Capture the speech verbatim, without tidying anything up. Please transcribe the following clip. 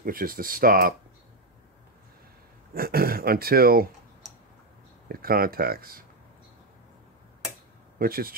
Which is to stop until it contacts, which is